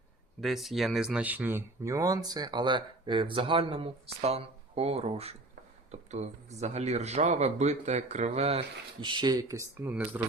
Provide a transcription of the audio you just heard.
Десь є незначні нюанси, але в загальному стан хороший. Тобто, взагалі ржаве, бите, криве і ще якесь, ну, незрозуміле.